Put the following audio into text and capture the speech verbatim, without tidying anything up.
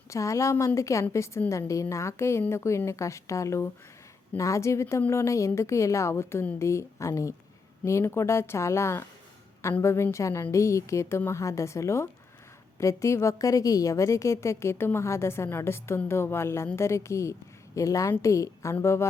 చాలామందికి అనిపిస్తుందండి, నాకే ఎందుకు ఇన్ని కష్టాలు, నా జీవితంలోనే ఎందుకు ఇలా అవుతుంది అని. నేను కూడా చాలా అనుభవించానండి ఈ కేతు మహాదశలో. ప్రతి ఒక్కరికి ఎవరికైతే కేతు మహాదశ నడుస్తుందో వాళ్ళందరికీ ఎలాంటి అనుభవాలు.